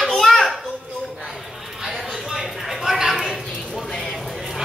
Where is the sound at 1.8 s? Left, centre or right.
Centre.